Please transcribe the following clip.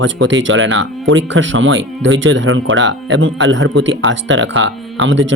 পথেই চলে না। পরীক্ষার সময় ধৈর্য ধারণ করা এবং আল্লাহর প্রতি আস্থা রাখা আমাদের জন্য।